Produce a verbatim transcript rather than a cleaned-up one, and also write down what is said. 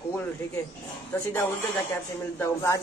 School, ठीक है। तो सीधा उधर जाके आपसे मिलता हूँ। आज।